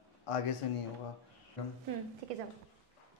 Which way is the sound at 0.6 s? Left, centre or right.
Left.